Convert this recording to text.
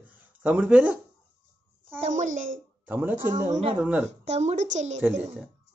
తమ్ముడి పేరు? తమ్ముడు. తమ్ముడా చెల్లి? ఉన్నారు. తమ్ముడు చెల్లి. చెల్లి.